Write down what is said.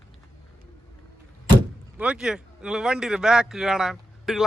നോക്കിയേ നിങ്ങൾ വണ്ടിയുടെ ബാക്ക് കാണാൻ.